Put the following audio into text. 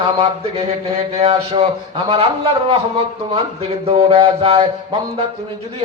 আমার দিকে হেঁটে হেঁটে আসো, আমার আল্লাহর রহমত তোমার দিকে দৌড়ে যায়। বান্দা, তুমি যদি